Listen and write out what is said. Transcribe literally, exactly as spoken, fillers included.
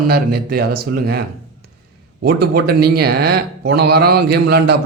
பண்ணார் நேற்று, அதை சொல்லுங்கள். ஓட்டு போட்ட நீங்கள் போன வாரம் கேம் விளாண்டாப்புல.